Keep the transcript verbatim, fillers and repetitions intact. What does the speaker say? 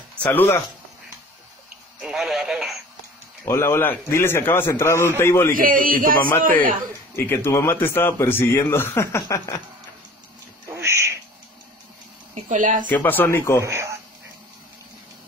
Saluda. Hola, hola. Diles que acabas de entrar a un table y que, Que tu, y tu digas mamá te hola. Y que tu mamá te estaba persiguiendo. Nicolás. ¿Qué pasó, Nico?